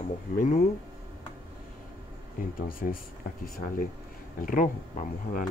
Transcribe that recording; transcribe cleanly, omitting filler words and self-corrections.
Menú. Entonces aquí sale el rojo. Vamos a darle.